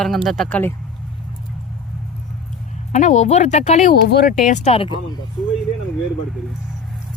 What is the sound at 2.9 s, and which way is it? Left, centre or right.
Speech, left.